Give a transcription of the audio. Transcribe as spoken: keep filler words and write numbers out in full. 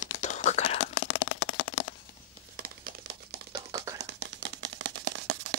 遠くから、遠くから。